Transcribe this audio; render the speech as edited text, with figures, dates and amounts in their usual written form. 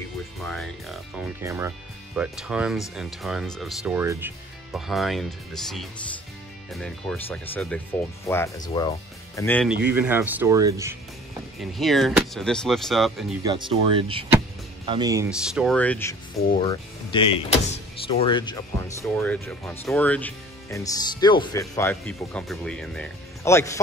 With my phone camera, but tons and tons of storage behind the seats. And then of course, like I said, they fold flat as well. And then you even have storage in here. So this lifts up and you've got storage. I mean, storage for days. Storage upon storage upon storage, and still fit 5 people comfortably in there. I like